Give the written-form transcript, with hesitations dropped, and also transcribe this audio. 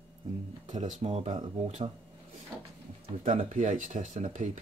And tell us more about the water. We've done a pH test and a